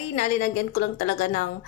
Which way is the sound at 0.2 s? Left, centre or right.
Left.